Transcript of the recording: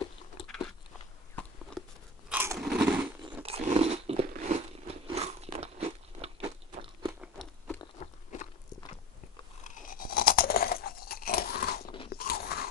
(no speech)